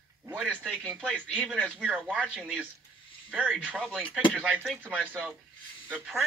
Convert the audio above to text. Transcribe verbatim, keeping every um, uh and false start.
What is taking place? Even as we are watching these very troubling pictures, I think to myself, the president.